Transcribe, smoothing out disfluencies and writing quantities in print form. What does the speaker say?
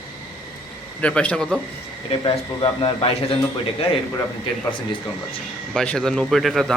এটার প্রাইসটা কত? এটা প্রাইস পড়বে আপনার 22,090 টাকা। এরপর আপনি 10% ডিসকাউন্ট পাচ্ছেন। 22,090 টাকা দাম।